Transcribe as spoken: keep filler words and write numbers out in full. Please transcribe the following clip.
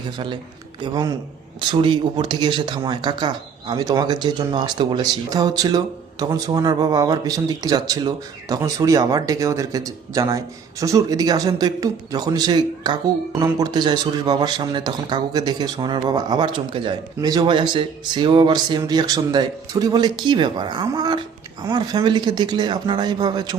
দেখে ফেলে এবং ছুরি উপর থেকে এসে থামায়, কাকা আমি তোমাকে যে জন্য আসতে বলেছি। কথা হচ্ছিল তখন সোহানার বাবা আবার পেছন দিক থেকে যাচ্ছিল, তখন সুরি আবার ডেকে ওদেরকে জানায়, শ্বশুর এদিকে আসেন তো একটু। যখনই সে কাকু প্রণাম করতে যায় সুরির বাবার সামনে, তখন কাকুকে দেখে সোহানার বাবা আবার চমকে যায়। মেজো ভাই আসে, সেও আবার সেম রিয়াকশন দেয়। সুরি বলে, কি ব্যাপার, আমার আমার ফ্যামিলিকে দেখলে আপনারা এইভাবে।